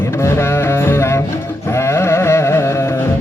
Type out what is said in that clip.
Bhimraya.